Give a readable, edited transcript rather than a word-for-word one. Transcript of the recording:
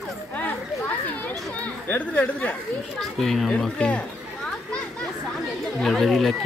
Going on walking. We are very lucky.